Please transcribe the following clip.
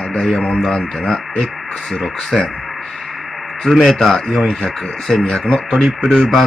ダイヤモンドアンテナ X6000 2メーター400、1200のトリプルバ